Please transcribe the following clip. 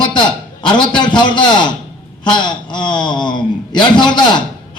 62,000 2000.